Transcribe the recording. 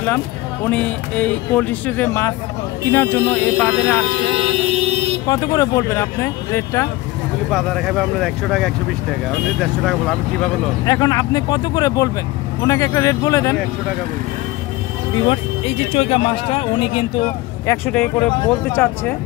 উনি এই কোল্ড স্টোরেজে মাছ কেনার জন্য এই বাজারে আসছে। কত করে বলবেন আপনি রেটটা? এগুলি বাজারে খাবে আপনার 100 টাকা, 120 টাকা, আপনি 150 টাকা বলে আমি কিভাবে লোক? এখন আপনি কত করে বলবেন? ওনাকে একটা রেট বলে দেন। 100 টাকা বলবো। ভিউয়ার্স, এই যে চৈকা মাছটা উনি কিন্তু 100 টাকা করে বলতে চাচ্ছে।